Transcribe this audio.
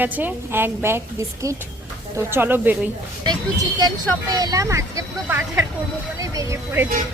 আছে এক bag biscuit. তো চলো বেরোই। একটু চিকেন শপে এলাম, আজকে পুরো বাজার করবো বলে বেরিয়ে পড়েছি।